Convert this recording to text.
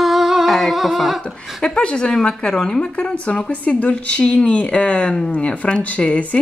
Ecco fatto. E poi ci sono i maccaroni. I maccaroni sono questi dolcini francesi.